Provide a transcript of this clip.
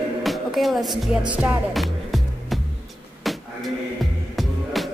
Okay, let's get started.